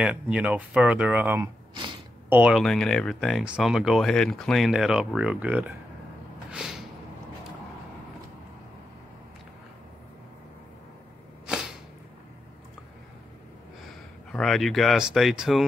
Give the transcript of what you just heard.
You know, further oiling and everything. So I'm gonna go ahead and clean that up real good. All right, you guys stay tuned.